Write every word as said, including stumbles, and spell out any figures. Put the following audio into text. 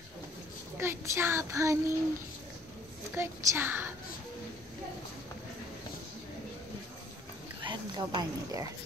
Good job, honey. Good job. Go ahead and go by me, dear.